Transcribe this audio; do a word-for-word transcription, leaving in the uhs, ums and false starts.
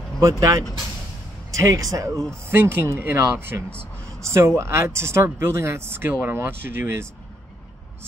But that takes thinking in options. So uh, to start building that skill, what I want you to do is